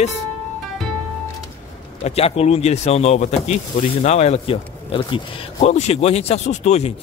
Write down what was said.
Aqui a coluna de direção nova tá aqui, original, ela aqui, ó. Ela aqui. Quando chegou a gente se assustou, gente.